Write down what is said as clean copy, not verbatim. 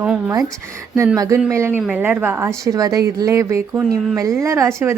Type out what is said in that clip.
Much. ನನ್ನ ಮಗನ ಮೇಲೆ ನಿಮ್ಮೆಲ್ಲರ ಆಶೀರ್ವಾದ ಇರಲೇಬೇಕು. ನಿಮ್ಮೆಲ್ಲರ ಆಶೀರ್ವಾದ.